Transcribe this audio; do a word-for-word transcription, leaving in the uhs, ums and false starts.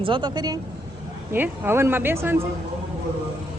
જો તો ખરી, હે હવનમાં બેસવાનું છે.